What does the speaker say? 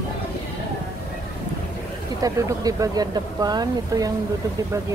Kita duduk di bagian depan, itu yang duduk di bagian.